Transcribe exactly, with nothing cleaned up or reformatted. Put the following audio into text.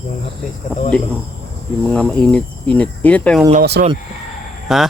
Yung hapdi sa katawan. Di, oh. Yung mga mainit, init. Init pa yung lawas ron. Ha?